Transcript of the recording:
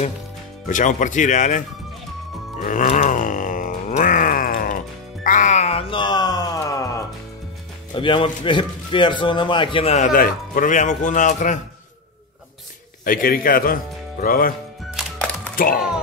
Facciamo partire, Ale? Ah, no! Abbiamo perso una macchina, dai, proviamo con un'altra. Hai caricato? Prova.